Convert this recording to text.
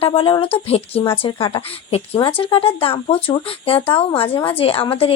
বলে বলো তো? ভেটকি মাছের কাঁটা। ভেটকি মাছের কাঁটার দাম প্রচুর, তাও মাঝে মাঝে আমাদের।